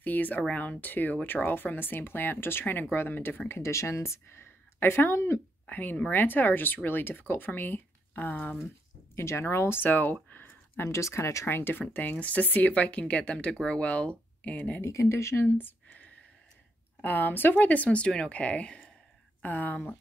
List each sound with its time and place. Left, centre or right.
0.0 s speech: left
5.7 s speech: left
9.1 s speech: left
9.8 s speech: left
10.3 s a sound: left
10.9 s speech: left
11.4 s speech: left
11.9 s speech: left
14.9 s speech: left
15.5 s a sound: left
17.0 s speech: left
19.4 s speech: left